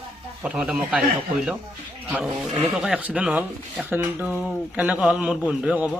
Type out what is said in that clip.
প্ৰথমতে মই কাহিনীটো কৈ লওঁ। আৰু এনেকুৱাকৈ এক্সিডেণ্ট হ'ল। এক্সিডেণ্টটো কেনেকুৱা হ'ল মোৰ বন্ধুৱে ক'ব।